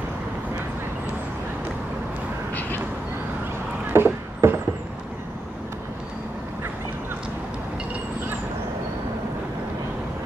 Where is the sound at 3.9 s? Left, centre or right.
Right.